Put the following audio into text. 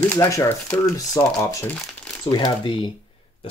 This is actually our third saw option. So we have the